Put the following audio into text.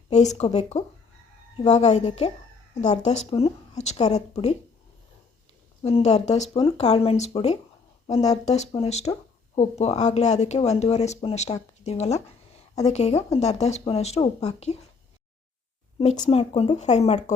ಬೇಯಿಸ್ಕೋಬೇಕು. ಇವಾಗ ಇದಕ್ಕೆ ಒಂದು ಅರ್ಧ ಸ್ಪೂನು ಅಚ್ಕಾರದ ಪುಡಿ, ಒಂದು ಅರ್ಧ ಸ್ಪೂನ್ ಕಾಳು ಮೆಣಸು ಪುಡಿ, ಒಂದು ಅರ್ಧ ಸ್ಪೂನಷ್ಟು ಉಪ್ಪು. ಆಗಲೇ ಅದಕ್ಕೆ 1.5 ಸ್ಪೂನಷ್ಟು ಹಾಕಿದ್ದೀವಲ್ಲ, ಅದಕ್ಕೆ ಈಗ ಒಂದು ಅರ್ಧ ಸ್ಪೂನಷ್ಟು ಉಪ್ಪು ಹಾಕಿ ಮಿಕ್ಸ್ ಮಾಡಿಕೊಂಡು ಫ್ರೈ ಮಾಡ್ಕೋ.